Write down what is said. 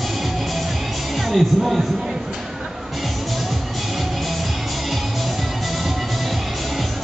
Allez, c'est bon, c'est bon.